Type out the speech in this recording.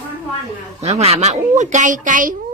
มาหามาอู้ยไก่ไก่